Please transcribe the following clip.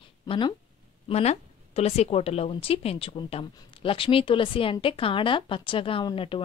మనం మన తులసి కోటలో ఉంచి పెంచుకుంటాం. లక్ష్మీ తులసి అంటే కాడ పచ్చగా ఉన్నటువంటి.